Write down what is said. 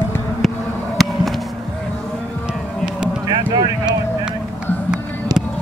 Chad's already going, Timmy.